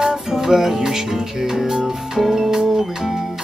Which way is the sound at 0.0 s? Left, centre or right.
Centre.